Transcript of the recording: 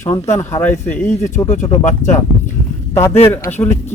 সন্তান হারাইছে, এই যে ছোট ছোট বাচ্চা, তাদের আসলে।